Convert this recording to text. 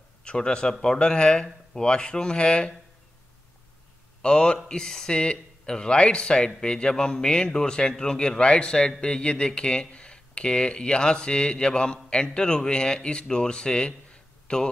छोटा सा पाउडर है, वॉशरूम है। और इससे राइट साइड पे जब हम मेन डोर से एंटर होंगे, राइट साइड पे ये देखें कि यहाँ से जब हम एंटर हुए हैं इस डोर से, तो।